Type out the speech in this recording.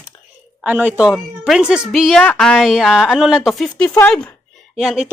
Ano ito? Princess Bia ay ano lang to, 55. Yan, ito.